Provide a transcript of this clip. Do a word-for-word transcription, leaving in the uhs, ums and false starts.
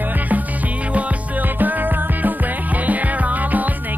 She wore silver underwear, almost naked.